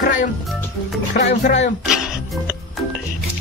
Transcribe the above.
Khrayam. Khrayam, khrayam.